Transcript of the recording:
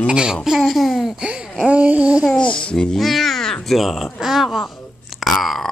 No. See that.